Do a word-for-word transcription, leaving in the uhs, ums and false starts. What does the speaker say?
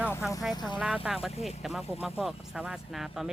น้องพังไทยพังลาวต่างประเทศก็มาพบมาพ้อกับสาวาสนาตอน